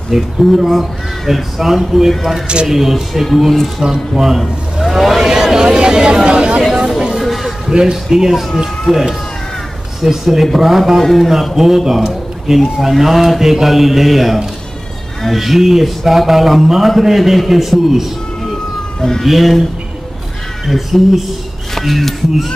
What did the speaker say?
Lectura del Santo Evangelio según San Juan. 3 días después se celebraba una boda en Caná de Galilea. Allí estaba la madre de Jesús. También Jesús y sus